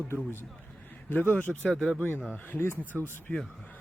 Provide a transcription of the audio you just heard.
Друзі, для того, щоб ця драбина, лестница успеха.